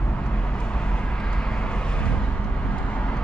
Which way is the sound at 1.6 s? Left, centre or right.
Left.